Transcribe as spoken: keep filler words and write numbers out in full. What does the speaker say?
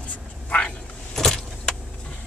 Fine.